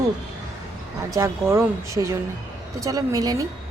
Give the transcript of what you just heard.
আর যা গরম সেই জন্য। তো চলো মেলে নিই।